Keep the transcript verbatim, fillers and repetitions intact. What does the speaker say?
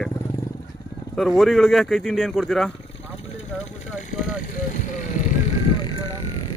Sir, ಓರಿಗಳಿಗೆ ಕೈ ತಿಂಡಿ ಏನು ಕೊಡ್ತೀರಾ? ಮಾಮೂಲಿ ರವೆ ಬೂಸ, ಜೋಳ. ಜೋಳ.